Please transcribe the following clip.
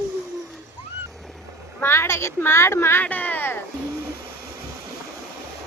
ಮಾಡಾಗೈತ್, ಮಾಡ್ ಮಾಡ.